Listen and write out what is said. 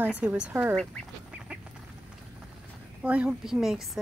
He was hurt. Well, I hope he makes it.